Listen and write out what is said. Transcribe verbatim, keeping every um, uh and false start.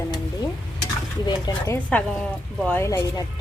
అండి. ఇవేంటంటే సగం బాయిల్ అయినట్టు.